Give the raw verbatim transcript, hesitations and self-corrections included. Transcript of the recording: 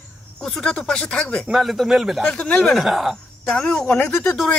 কচুটা তো পাশে থাকবে, নাহলে তো মেলবে না। তাহলে তো মেলবে না। তা আমি অনেক দূর তো দৌড়ে।